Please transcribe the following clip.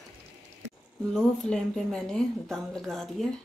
Low flame पे मैंने दम लगा दिया।